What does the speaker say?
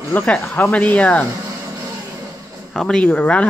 Look at how many roundhouse.